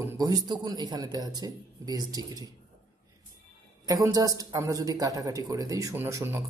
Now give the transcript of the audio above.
বহিস্থ কোণ এখানেতে আছে 20 ডিগ্রি। এখন জাস্ট আমরা যদি কাটাকাটি করে দিই, 0 0।